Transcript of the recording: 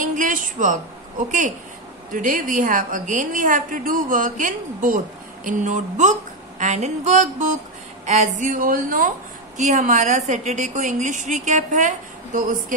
English work. Okay, today we have to do work in both, in notebook and in workbook. As you all know कि हमारा Saturday को English recap है, तो उसके